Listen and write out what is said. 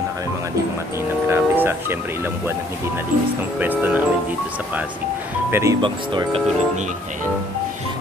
Na kami mga ninong at ninang, grabe sa syempre ilang buwan nang hindi nalinis ng pwesto namin dito sa Pasig. Pero ibang store katulad ni, ayan.